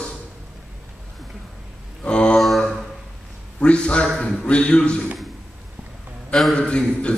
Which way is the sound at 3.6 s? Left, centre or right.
Left.